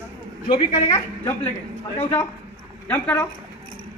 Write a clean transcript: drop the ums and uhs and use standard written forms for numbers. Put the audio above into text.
जो भी करेगा जंप लेके हल्का उठाओ, जंप करो।